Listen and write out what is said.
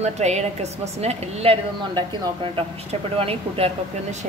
ഒന്ന് ട്രൈ ചെയ്യണം. ക്രിസ്മസിന് എല്ലാവരും ഇതൊന്ന് ഉണ്ടാക്കി നോക്കണം കേട്ടോ. ഇഷ്ടപ്പെടുവാണെങ്കിൽ കൂട്ടുകാർക്കൊക്കെ ഒന്ന് ഷെയർ.